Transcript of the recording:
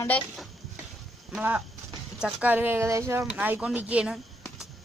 നമ്മളെ ചക്ക ഏകദേശം ആയിക്കൊണ്ടിരിക്കുകയാണ്.